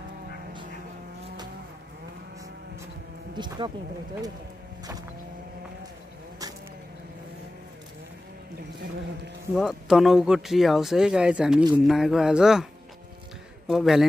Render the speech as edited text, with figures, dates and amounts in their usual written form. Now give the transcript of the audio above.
Disturb हुँदो रहेछ है यो त। ल तनहुँको ट्री हाउस है गाइज, हामी घुम्न आएको आज। अब।